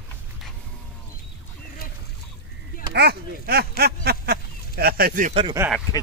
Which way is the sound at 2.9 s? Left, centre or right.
Right.